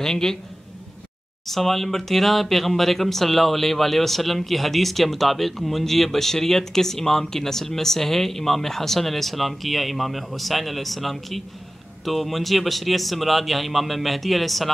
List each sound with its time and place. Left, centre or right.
0.0 s a man's voice: centre
1.5 s speech: centre